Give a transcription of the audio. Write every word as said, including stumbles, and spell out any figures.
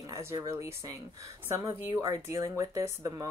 As you're releasing. Some of you are dealing with this the most.